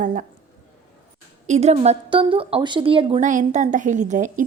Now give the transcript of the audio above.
ಅಲ್ಲ. ಇದರ ಮತ್ತೊಂದು ಔಷಧೀಯ ಗುಣ ಎಂತ ಅಂತ ಹೇಳಿದರೆ.